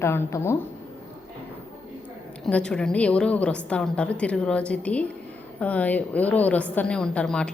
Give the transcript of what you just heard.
ఉంటాము. ఇంకా చూడండి, ఎవరో ఒకరు వస్తూ ఉంటారు. తిరుగు రోజు ఇది ఎవరో ఒకరు వస్తూనే ఉంటారు.